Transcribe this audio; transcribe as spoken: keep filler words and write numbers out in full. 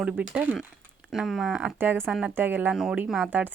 ನೋಡಿಬಿಟ್ಟು ನಮ್ಮ ಅತ್ಯಾಗ, ಸಣ್ಣ ಅತ್ಯಾಗೆಲ್ಲ ನೋಡಿ ಮಾತಾಡಿಸಿ.